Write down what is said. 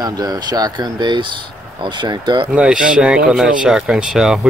Found a shotgun base, all shanked up. Nice shank on that shotgun shell. We